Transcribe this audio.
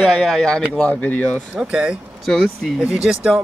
Yeah, I make a lot of videos. Okay. So let's see. If you just don't